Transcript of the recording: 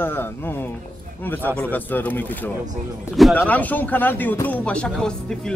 Da, nu vezi acolo ca să rămâi cu ceva. Dar am și eu un canal de YouTube, așa că o să te filmez.